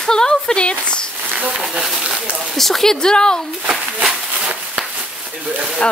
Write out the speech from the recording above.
Geloven dit? Dat is toch je droom?